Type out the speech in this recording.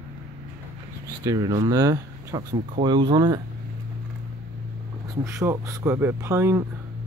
Some steering on there, chuck some coils on it, some shocks, got a bit of paint.